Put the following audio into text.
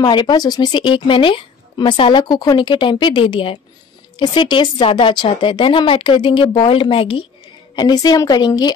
हमारे पास, उसमें से एक मैंने मसाला कुक होने के टाइम पे दे दिया है, इससे टेस्ट ज़्यादा अच्छा आता है। Then हम ऐड कर देंगे boiled Maggi and इसे हम करेंगे।